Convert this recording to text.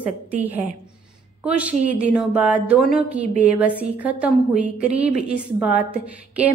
सकती है। कुछ ही दिनों बाद दोनों की बेबसी खत्म हुई। करीब इस बात के।